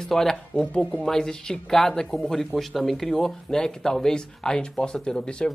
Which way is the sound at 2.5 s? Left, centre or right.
Centre.